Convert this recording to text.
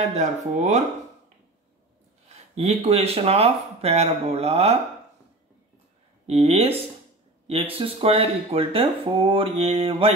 Therefore equation of parabola is x square equal to 4ay.